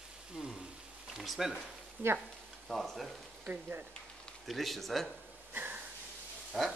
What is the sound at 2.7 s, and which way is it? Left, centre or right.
Speech, centre.